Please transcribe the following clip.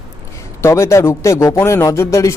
তবে তা রুখতে গোপনে নজরদারি।